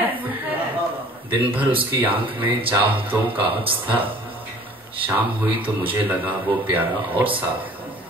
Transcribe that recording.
दिन भर उसकी आंख में चाहतों का अक्स था, शाम हुई तो मुझे लगा वो प्यारा और साफ।